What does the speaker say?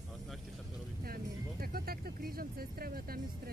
Ale snažte sa to robiť Tam je. Tak choď takto krížom cez trávu a tam ju stretneš.